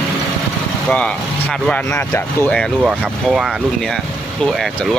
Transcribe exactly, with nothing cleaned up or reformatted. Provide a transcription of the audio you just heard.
ก็คาดว่าน่าจะตู้แอร์รั่วครับ เพราะว่ารุ่นเนี้ยตู้แอร์จะรั่ว